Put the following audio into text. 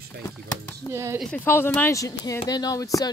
Spanky ones. Yeah, if I was a management here, then I would sell.